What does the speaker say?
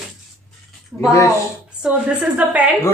Wow. So this is the pen.